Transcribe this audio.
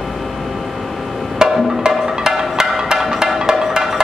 (no speech)